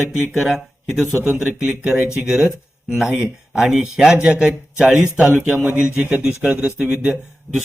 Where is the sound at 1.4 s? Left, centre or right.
Centre.